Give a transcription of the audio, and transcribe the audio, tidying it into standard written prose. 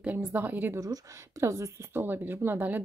Daha iri durur. Biraz üst üste olabilir. Bu nedenle